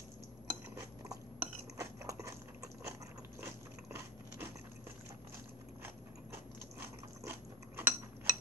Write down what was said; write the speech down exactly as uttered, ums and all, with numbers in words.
(no speech)